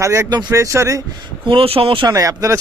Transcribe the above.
শাড়ি একদম ফ্রেশ শাড়ি, কোনো সমস্যা নেই। আপনারা।